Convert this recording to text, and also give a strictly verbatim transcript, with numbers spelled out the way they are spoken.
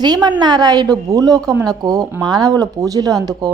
శ్రీమన్నారాయణుడు భూలోకమునకు మానవుల పూజలు అందుకో.